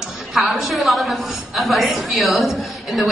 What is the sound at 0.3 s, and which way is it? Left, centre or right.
A woman's voice, centre.